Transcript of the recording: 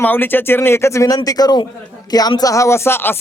माऊलीच्या चरणी एकच विनंती करू की आमचा हा वसा.